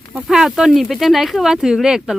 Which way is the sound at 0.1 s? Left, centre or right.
Centre.